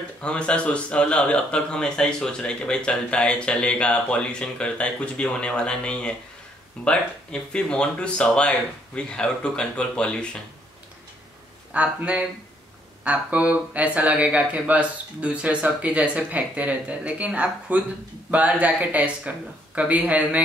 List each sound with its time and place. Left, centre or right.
0.2 s speech: centre
11.7 s speech: centre